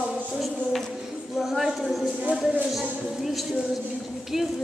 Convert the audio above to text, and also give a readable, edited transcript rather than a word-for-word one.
Тож благайте господаря житніх, що робітників.